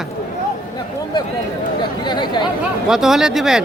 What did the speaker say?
কত হলে দিবেন?